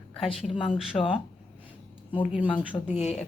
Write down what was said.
খাসির মাংস, মুরগির মাংস দিয়ে।